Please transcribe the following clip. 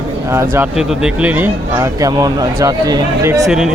যাত্রী তো দেখলেনই কেমন যাত্রী দেখছেনই।